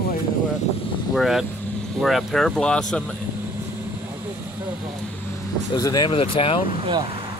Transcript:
We're at Pearblossom. Is the name of the town? Yeah.